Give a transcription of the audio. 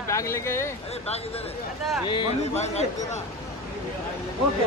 Bag लेके। अरे bag इधर है।